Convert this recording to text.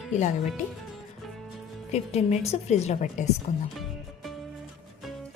ఇలాగ పెట్టి 15 మినిట్స్ ఫ్రిడ్జ్లో పెట్టేసుకుందాం.